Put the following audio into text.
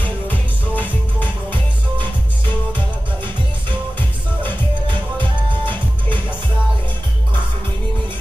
Lo hizo sin compromiso, solo da la piso, solo quiere volar. Ella sale con su mini mini.